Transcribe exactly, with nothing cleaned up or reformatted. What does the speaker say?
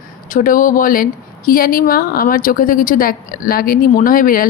ছোটো বউ বলেন, কি জানি মা, আমার চোখে তো কিছু দেখ লাগেনি, মনে হয় বেড়াল।